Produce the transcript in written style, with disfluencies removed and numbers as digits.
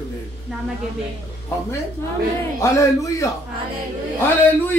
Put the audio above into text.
வேண்டும். ನಮಗೆ ಬೇಕು. Amen. Hallelujah. Hallelujah.